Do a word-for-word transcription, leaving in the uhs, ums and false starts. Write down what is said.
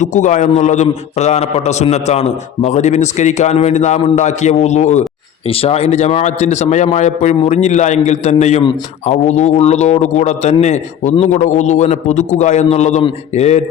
പുതുക്കുക എന്നുള്ളതും പ്രധാനപ്പെട്ട സുന്നത്താണ്. മഗ്രിബ് നിസ്കരിക്കാൻ വേണ്ടി നാം ഉണ്ടാക്കിയ വുളൂ ഇശാഇന്റെ ജമാഅത്തിന്റെ സമയമായപ്പോഴും മുറിഞ്ഞില്ല എങ്കിൽ തന്നെയും ആ വുളു ഉള്ളതോടുകൂടെ തന്നെ ഒന്നും കൂടെ വുളുവിനെ പുതുക്കുക എന്നുള്ളതും.